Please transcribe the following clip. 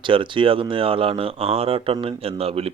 ചർച്ചയാകുന്നയാളാണ് ആറാട്ടണ്ണൻ എന്ന.